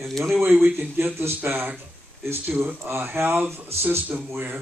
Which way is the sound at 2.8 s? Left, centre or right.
Right.